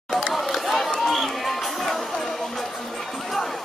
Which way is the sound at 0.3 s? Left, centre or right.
Centre.